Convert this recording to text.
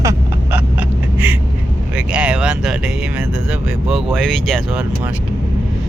ભાઈ કાંઈ વાંધો નહીં, મેં તો જો ભાઈ ભોગવો આવી ગયા છે ઓલમોસ્ટ.